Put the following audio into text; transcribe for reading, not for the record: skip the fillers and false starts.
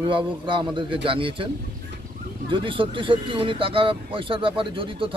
অভিভাবকরা আমাদেরকে জানিয়েছেন, যদি সত্যি সত্যি উনি টাকা পয়সার ব্যাপারে জড়িত।